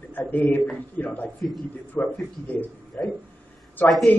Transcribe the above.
a day every, like 50 days, maybe, right? So I think